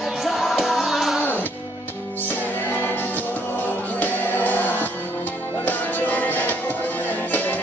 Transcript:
Sento che ragionevolmente.